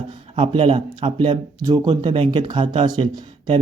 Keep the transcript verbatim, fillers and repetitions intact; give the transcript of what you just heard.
आपल्याला आपल्या जो कोणत्या बँकेत खातं असेल त्या.